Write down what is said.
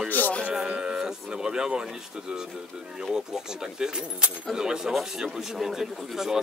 On aimerait bien avoir une liste de numéros à pouvoir contacter. On aimerait savoir s'il y a possibilité du coup de se